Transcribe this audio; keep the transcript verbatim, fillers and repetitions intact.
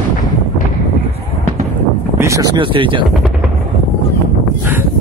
Видишь, ошметки летят.